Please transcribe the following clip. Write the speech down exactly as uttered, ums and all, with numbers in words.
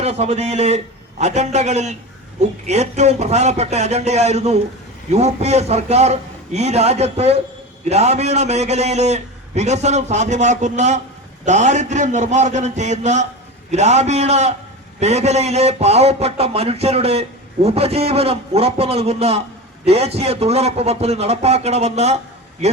സമിതിയിലെ അജണ്ടകളിൽ മു- ഏറ്റവും പ്രധാനപ്പെട്ട അജണ്ടയായിരുന്നു U P A സർക്കാർ ഈ രാജ്യത്ത് ഗ്രാമീണ മേഖലയിലെ വികസനം സാധ്യമാക്കുന്ന, ദാരിദ്ര്യം നിർമ്മാർജ്ജനം ചെയ്യുന്ന, ഗ്രാമീണ മേഖലയിലെ പാവപ്പെട്ട മനുഷ്യരുടെ ഉപജീവനം ഉറപ്പു നൽകുന്ന ദേശീയ തൊഴിലുറപ്പ് പദ്ധതി നടപ്പാക്കണമെന്ന.